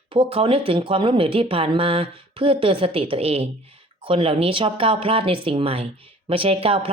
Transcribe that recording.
พวกเขานึกถึงความล้มเหลวที่ผ่านมาเพื่อเตือนสติตัวเอง คนเหล่านี้ชอบก้าวพลาดในสิ่งใหม่ ไม่ใช่ก้าวพลาด